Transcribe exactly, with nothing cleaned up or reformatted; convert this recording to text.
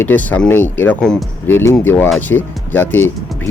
গেটের সামনেই এরকম রেলিং দেওয়া আছে, যাতে।